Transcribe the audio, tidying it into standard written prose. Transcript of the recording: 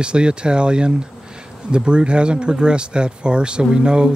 Obviously Italian. The brood hasn't progressed that far, so we know